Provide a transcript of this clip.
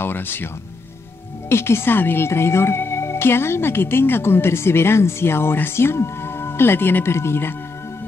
Oración. Es que sabe el traidor que al alma que tenga con perseverancia oración, la tiene perdida.